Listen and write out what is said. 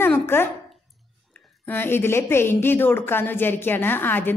നമുക്ക് ഇതിലെ പെയിന്റ് ചെയ്ത് കൊടുക്കാന്ന് വിചാരിക്കുകയാണ്. ആദ്യം.